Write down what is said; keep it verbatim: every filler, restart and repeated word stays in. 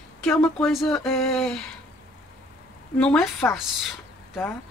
Que é uma coisa, é, não é fácil, tá?